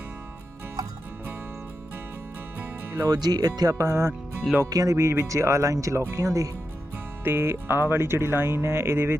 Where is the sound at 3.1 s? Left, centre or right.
Right.